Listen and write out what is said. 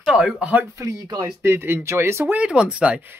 So, hopefully you guys did enjoy it. It's a weird one today.